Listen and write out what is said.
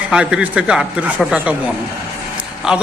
37 থেকে 3800 টাকা মন।